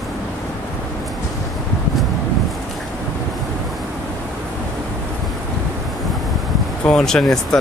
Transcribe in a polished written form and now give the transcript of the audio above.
Połączenie.